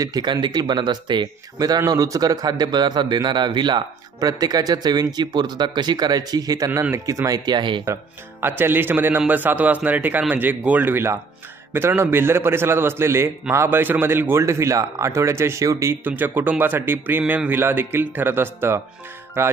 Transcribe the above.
ठिकाण देखील बनत असते. मित्रांनो, रुचकर खाद्यपदार्थ देणारा व्हिला प्रत्येकाच्या चवींची पूर्तता कशी करायची हे त्यांना नक्कीच माहिती आहे. आजच्या लिस्टमध्ये नंबर 7 वर असणारे ठिकाण म्हणजे गोल्ड व्हिला. मित्रांनो, बेलदर परिसरात वसलेले महाबळेश्वरमधील गोल्ड व्हिला आठवड्याच्या शेवटी तुमच्या कुटुंबासाठी प्रीमियम व्हिला देखील ठरत असतं.